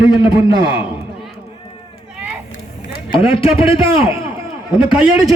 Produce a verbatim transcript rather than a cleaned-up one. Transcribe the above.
എന്ന പൊന്ന ഒരൊറ്റപ്പിടുത്തം, ഒന്ന് കൈയടിച്ച്.